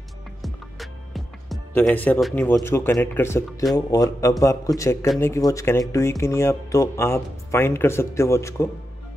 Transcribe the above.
तो ऐसे आप अपनी वॉच को कनेक्ट कर सकते हो। और अब आपको चेक करने की वॉच कनेक्ट हुई कि नहीं, आप फाइंड कर सकते हो वॉच को।